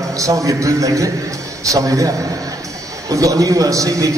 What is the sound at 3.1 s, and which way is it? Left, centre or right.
A man's voice, right.